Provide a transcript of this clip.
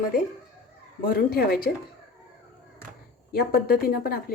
मध्ये भरून ठेवायचे. या पद्धतीनं पण आपले.